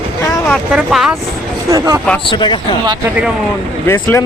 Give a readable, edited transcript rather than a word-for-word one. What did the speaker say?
মাত্র 500 টাকা। 500 টাকা মন। বেচলেন।